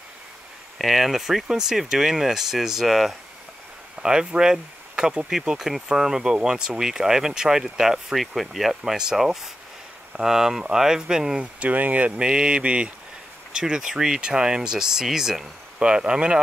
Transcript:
And the frequency of doing this is, I've read a couple people confirm about once a week. I haven't tried it that frequent yet myself. I've been doing it maybe 2 to 3 times a season, but I'm going to